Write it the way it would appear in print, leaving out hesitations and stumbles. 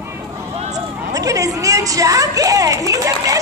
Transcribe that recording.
Look at his new jacket. He's official.